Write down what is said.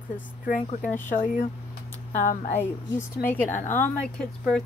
This drink we're going to show you. I used to make it on all my kids' birthdays.